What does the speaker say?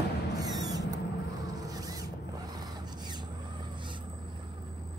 (no speech)